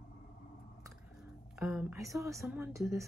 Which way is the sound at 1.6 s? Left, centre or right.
Centre.